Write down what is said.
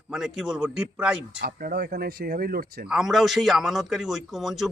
মানে কি বলবো, ডিপ্রাইভড। আপনারাও এখানে সেইভাবেই লড়ছেন? আমরাও সেই আমানতকারী ঐক্যমঞ্চ।